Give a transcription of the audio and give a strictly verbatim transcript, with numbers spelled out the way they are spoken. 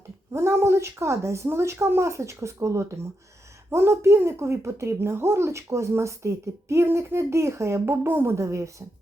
Вона молочка дасть, з молочка масличко сколотимо. Воно півникові потрібне, горлечко змастити. Півник не дихає, бобом удавився.